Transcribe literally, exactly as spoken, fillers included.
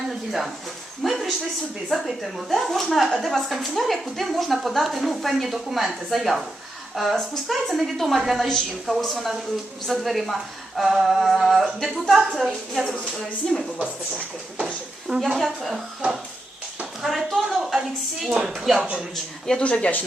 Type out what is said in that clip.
Ділянку. Ми прийшли сюди, запитуємо, де можна, де у вас канцелярія, куди можна подати, ну, певні документи, заяву. Е, Спускається невідома для нас жінка, ось вона е, за дверима. Е, Депутат, е, я зроз- е, зніми, будь ласка, трошки хутніше. Як, як е, Ха- Харитонов Олексій Яковлевич. Я дуже вдячна.